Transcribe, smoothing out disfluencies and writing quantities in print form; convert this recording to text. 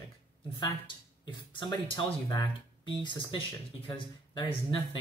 In fact, if somebody tells you that, be suspicious, because there is nothing.